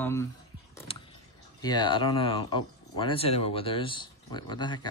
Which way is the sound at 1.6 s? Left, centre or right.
Centre.